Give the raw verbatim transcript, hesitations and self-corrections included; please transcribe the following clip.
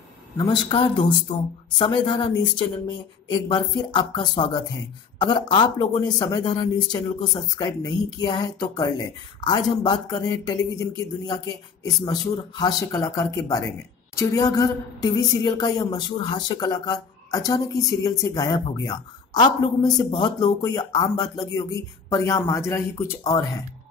नमस्कार दोस्तों, समयधारा news channel में एक बार फिर आपका स्वागत है। अगर आप लोगों ने समयधारा न्यूज़ चैनल को सब्सक्राइब नहीं किया है तो कर लें। आज हम बात कर रहे हैं टेलीविज़न की दुनिया के इस मशहूर हास्य कलाकार के बारे में। चिड़ियाघर टीवी सीरियल का यह मशहूर हास्य कलाकार अचानक ही सीरियल से गायब हो गया। आप लोगों में से बहुत लोगों को यह आम बात लगी होगी, पर यहाँ माजरा ही कुछ और है।